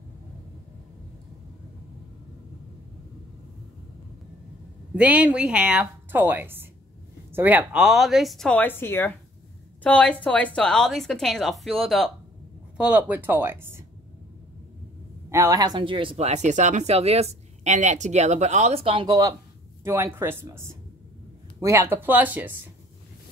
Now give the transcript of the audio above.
Then we have toys. So we have all these toys here. Toys, toys, toys. All these containers are filled up, full up with toys. Now I have some jewelry supplies here. So I'm going to sell this and that together. But all this going to go up during Christmas. We have the plushes.